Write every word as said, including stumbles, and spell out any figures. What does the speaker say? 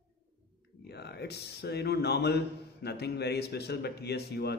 Yeah, it's uh, you know normal, nothing very special, but yes, you are.